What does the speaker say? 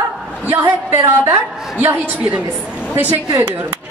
Ya hep beraber ya hiçbirimiz. Teşekkür ediyorum.